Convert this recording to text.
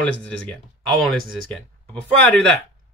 Listen to this again. I want to listen to this again. But before I do that,